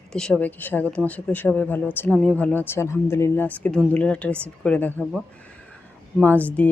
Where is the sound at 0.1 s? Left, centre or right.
Centre.